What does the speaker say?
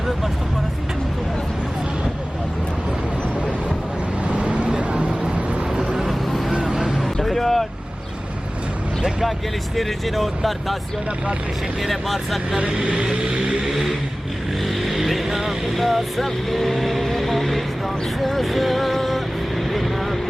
Başlık parası için mi topluyorsun yoksa? Buyurun. Zeka geliştirici nohutlar tansiyona karşı şekere bağırsakları iyidir. Bina sevdim o vicdansızı. Bina.